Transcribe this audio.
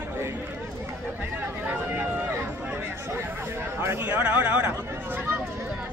Ahora aquí, ahora, ahora, ahora.